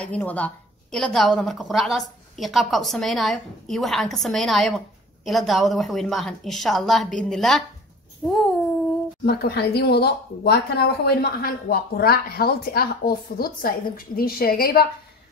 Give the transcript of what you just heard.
Idiin wadaa, ila daawada. Marka quraacdaas iyo qaabkaa u sameynaayo iyo waxa aan ka sameynayaba ila daawada, wax weyn ma ahan, insha Allah, biidni Illah. Marka waxaan idiin wado waa kana, wax weyn ma ahan, waa quraac healthy ah oo fudud, saa idiin sheegayba.